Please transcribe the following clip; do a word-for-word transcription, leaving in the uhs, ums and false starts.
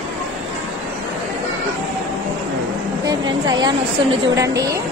Okay friends, Ayaan వస్తుండు చూడండి.